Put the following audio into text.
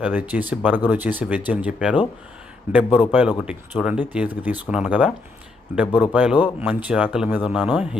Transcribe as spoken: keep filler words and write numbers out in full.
అది వచ్చేసి బర్గర్ వచ్చేసి వెజ్ అని చెప్పారు. డెబ్బై రూపాయలు ఒకటి. చూడండి, చేతికి తీసుకున్నాను కదా, డెబ్బై రూపాయలు. మంచి ఆకలి మీద ఉన్నాను.